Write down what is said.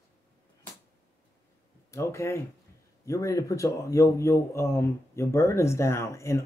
Okay. You're ready to put your burdens down in